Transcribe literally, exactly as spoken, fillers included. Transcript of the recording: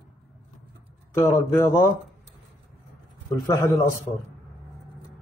الطيرة البيضة والفحل الأصفر.